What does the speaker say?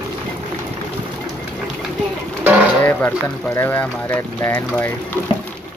ये बर्तन पड़े हुए हैं हमारे लाइन वाइज।